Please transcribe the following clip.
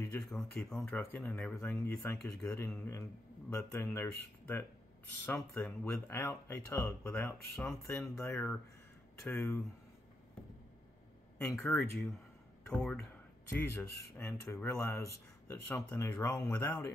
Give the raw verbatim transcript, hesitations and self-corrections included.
You're just gonna keep on trucking and everything you think is good, and, and but then there's that something without a tug, without something there to encourage you toward Jesus and to realize that something is wrong without him.